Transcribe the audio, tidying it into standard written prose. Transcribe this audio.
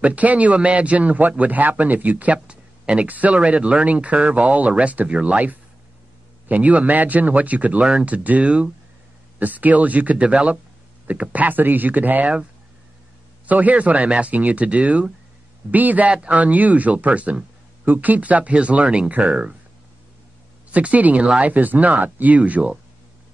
But can you imagine what would happen if you kept an accelerated learning curve all the rest of your life? Can you imagine what you could learn to do, the skills you could develop, the capacities you could have? So here's what I'm asking you to do. Be that unusual person who keeps up his learning curve. Succeeding in life is not usual.